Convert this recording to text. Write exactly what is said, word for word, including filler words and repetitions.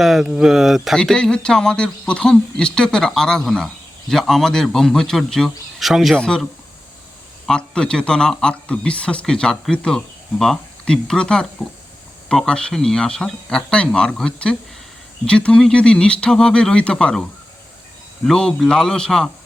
আহ, থাকতে এটাই হচ্ছে আমাদের প্রথম স্টেপের আরাধনা, যে আমাদের ব্রহ্মচর্য, সংযম। ঈশ্বর, আত্মচেতনা, আত্মবিশ্বাসকে জাগৃত বা তীব্রতার প- প্রকাশ্যে নিয়ে আসার একটাই মার্গ হচ্ছে যে তুমি যদি নিষ্ঠাভাবে রইতে পারো, লোভ লালসা।